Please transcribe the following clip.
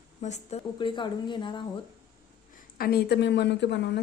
मस्त उकळी काढून घेणार आहोत. आणि इथं मी मनुके बनवणं.